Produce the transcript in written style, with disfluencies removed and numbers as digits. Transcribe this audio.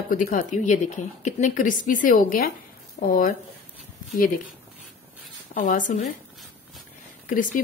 आपको दिखाती हूँ, ये देखें कितने क्रिस्पी से हो गए हैं। और ये देखें, आवाज सुन रहे हैं, क्रिस्पी।